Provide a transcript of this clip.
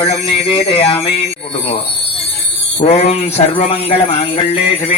நிவேதயாமி. போட்டுக்கோ. ஓம் சர்வமங்கள மாங்கல்யே சிவே.